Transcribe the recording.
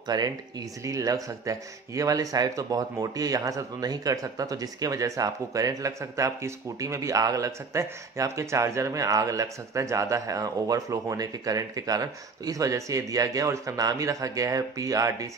Current easily लग सकता है। ये वाली साइड तो बहुत मोटी है, यहाँ से तो नहीं कर सकता, तो जिसके वजह से आपको करंट लग सकता है, आपकी स्कूटी में भी आग लग सकता है या आपके चार्जर में आग लग सकता है ज़्यादा ओवरफ्लो होने के करंट के कारण। तो इस वजह से ये दिया गया और इसका नाम ही रखा गया है PRDC।